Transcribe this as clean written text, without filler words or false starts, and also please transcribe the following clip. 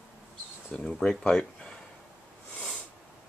It's the new brake pipe.